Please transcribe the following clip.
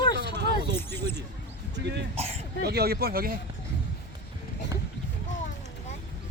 아무도 없지, 그지? 그지? 여기 여기 볼 여기 해.